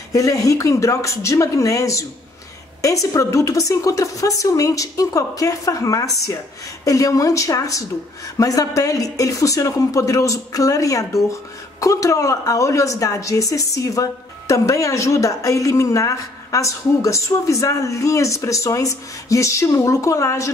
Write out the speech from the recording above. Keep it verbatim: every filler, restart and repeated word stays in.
Ele é rico em hidróxido de magnésio. Esse produto você encontra facilmente em qualquer farmácia. Ele é um antiácido, mas na pele ele funciona como um poderoso clareador, controla a oleosidade excessiva, também ajuda a eliminar as rugas, suavizar linhas de expressões e estimula o colágeno.